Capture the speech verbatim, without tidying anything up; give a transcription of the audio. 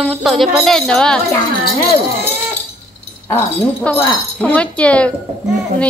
Một tổ cho bắt đèn đó à. Ờ, không có chè.